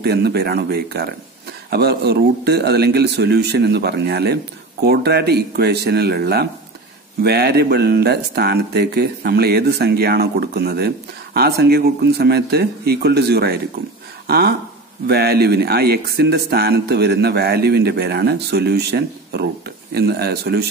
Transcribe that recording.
എന്ന് പേരാണ് ഉപയോഗിക്കാറ്. അപ്പോൾ റൂട്ട് അതല്ലെങ്കിൽ സൊല്യൂഷൻ എന്ന് പറഞ്ഞാൽ ക്വാഡ്രാറ്റിക് ഇക്വേഷനിലുള്ള വേരിയബിളിന്റെ സ്ഥാനത്തേക്ക് നമ്മൾ ഏത് സംഖ്യയാണോ കൊടുക്കുന്നത് ആ സംഖ്യ കൊടുക്കുന്ന സമയത്ത് equal to 0 ആയിരിക്കും. ആ വാല്യൂവിന്, ആ എക്സിന്റെ സ്ഥാനത്ത് വരുന്ന വാല്യൂവിന്റെ പേരാണ് സൊല്യൂഷൻ റൂട്ട് എന്ന്, സൊല്യൂഷൻ.